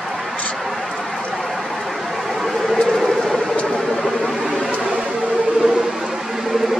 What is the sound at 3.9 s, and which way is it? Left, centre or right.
Vehicle, centre.